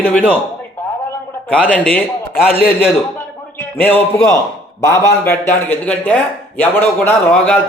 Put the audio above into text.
విను కాదండి, లేదు లేదు, మేము ఒప్పుకోం బాబాను పెట్టడానికి. ఎందుకంటే ఎవడో కూడా రోగాలు.